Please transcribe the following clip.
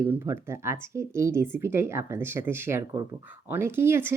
বেগুন ভর্তা। আজকে এই রেসিপিটাই আপনাদের সাথে শেয়ার করব। অনেকেই আছেন।